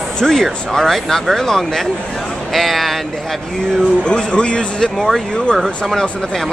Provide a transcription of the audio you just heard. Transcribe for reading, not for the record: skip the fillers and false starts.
2 years, all right, not very long then. And have you, who uses it more, you or someone else in the family?